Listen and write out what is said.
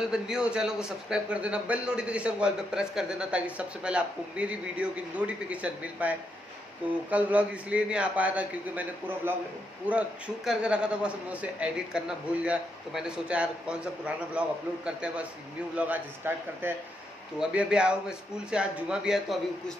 पे new channel को subscribe कर देना, bell notification call पे प्रेस कर देना ताकि सबसे पहले आपको मेरी वीडियो की नोटिफिकेशन मिल पाए। तो कल व्लॉग इसलिए नहीं आ पाया था क्योंकि मैंने पूरा व्लॉग पूरा शूट करके रखा था, बस मैं उसे एडिट करना भूल गया। तो मैंने सोचा यार कौन सा पुराना व्लॉग अपलोड करते हैं, बस न्यू व्लॉग आज स्टार्ट करते हैं। तो अभी अभी आया हूँ मैं स्कूल से, आज जुमा भी है तो अभी कुछ।